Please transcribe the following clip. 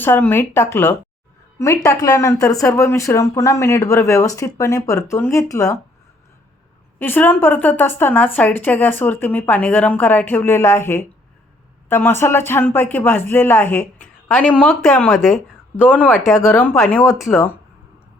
मीठ टाकलं. मीठ टाकल्यानंतर सर्व मिश्रण पुन्हा मिनिटभर व्यवस्थितपणे परतून घेतलं. मिश्रण परतत असताना साईडच्या गॅसवरती मी पाणी गरम करायला ठेवलेलं आहे. तर मसाला छानपैकी भाजलेला आहे आणि मग त्यामध्ये 2 वाट्या गरम पाणी ओतलं.